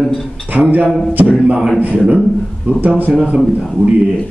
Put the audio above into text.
당장 절망할 필요는 없다고 생각합니다. 우리의.